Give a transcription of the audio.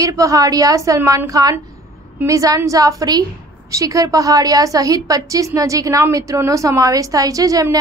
પહાડિયા, સલમાન ખાન, મિઝાન જાફરી, શિખર પહાડિયા સહિત 25 નજીકના મિત્રોનો સમાવેશ થાય છે, જેમને.